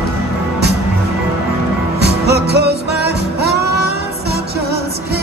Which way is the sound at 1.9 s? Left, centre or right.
Right.